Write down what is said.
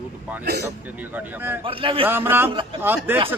दूध पानी सब के लिए गाड़ियां। राम राम, आप देख सकते।